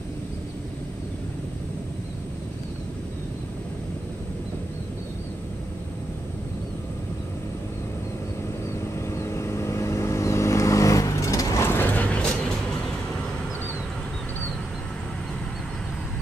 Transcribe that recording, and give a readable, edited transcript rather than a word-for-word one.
(no speech)